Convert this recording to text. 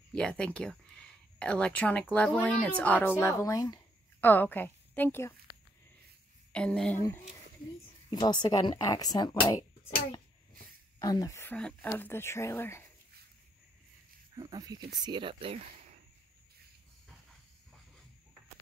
Yeah, thank you. Electronic leveling, it's auto leveling. Oh, okay. Thank you. And then you've also got an accent light Sorry. on the front of the trailer. I don't know if you can see it up there.